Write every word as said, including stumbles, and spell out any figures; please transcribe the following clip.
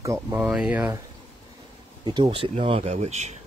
Got my, uh, my Dorset Naga, which